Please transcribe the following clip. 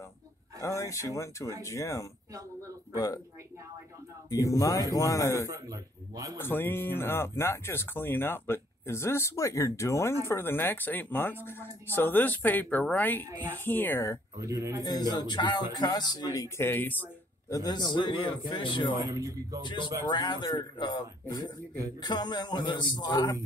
I don't think she went to a gym, feel a little but threatened right now. I don't know. You might want to clean up, not just clean up, but is this what you're doing for the next 8 months? So this paper right here is a child custody case that this city official just rather come in with a sloppy.